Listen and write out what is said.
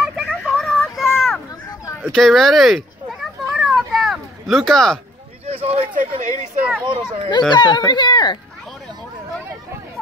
Take a photo of them. Okay, ready? Take a photo of them. Luca. PJ's only taken 87 photos already. Luca, over here.